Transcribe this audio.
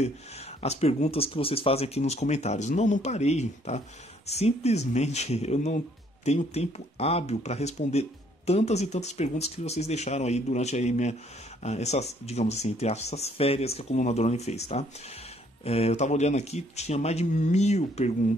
as perguntas que vocês fazem aqui nos comentários. Não, não parei, tá? Simplesmente eu não tenho tempo hábil para responder tantas e tantas perguntas que vocês deixaram aí durante aí essas, digamos assim, entre aspas, essas férias que a Coluna Drone fez, tá? Eu tava olhando aqui, tinha mais de 1000 perguntas.